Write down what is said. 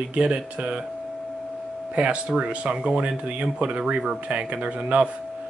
Get it to pass through. So I'm going into the input of the reverb tank, and there's enough